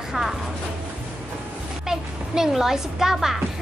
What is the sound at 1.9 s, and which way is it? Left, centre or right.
A child's voice, centre.